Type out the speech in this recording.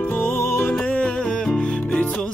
قوله بی تو.